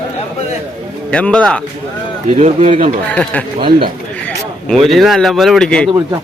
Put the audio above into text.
80-ആ? 20 റുപ്യ വേണ്ട. മുരി നല്ല പോലെ പിടിക്ക്.